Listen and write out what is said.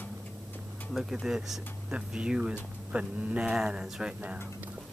Look at this. The view is bananas right now.